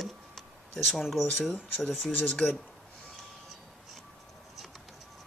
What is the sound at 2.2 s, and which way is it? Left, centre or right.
Speech, left.